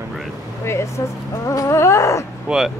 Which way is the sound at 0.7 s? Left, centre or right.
Left.